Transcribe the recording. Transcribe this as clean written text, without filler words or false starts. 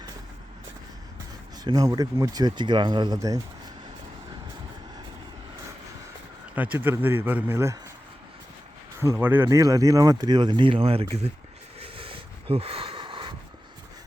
சின்ன போட்டு குமிச்சு வச்சுக்கிறாங்க எல்லாத்தையும். நட்சத்திரம் தெரியுது பாரு மேலே. நல்ல வடிவ நீளமாக தெரியுது, அது நீளமாக இருக்குது.